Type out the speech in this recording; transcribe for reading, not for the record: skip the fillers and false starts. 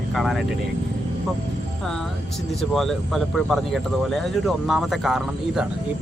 കാണാനായിട്ടിടയായി. അപ്പം ചിന്തിച്ച പോലെ പലപ്പോഴും പറഞ്ഞു കേട്ടതുപോലെ അതിലൊരു ഒന്നാമത്തെ കാരണം ഇതാണ്. ഈ